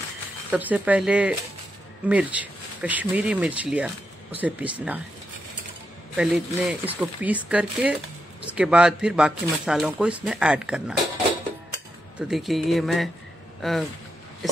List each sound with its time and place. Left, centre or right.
0.5 s speech: centre
6.1 s speech: centre
12.2 s speech: centre